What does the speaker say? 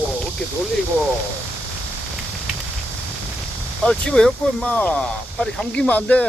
어깨 돌리고. 팔 집어였고, 임마. 팔이 감기면 안 돼.